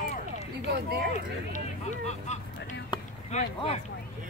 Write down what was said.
You go there, you go over here. One, yes, one.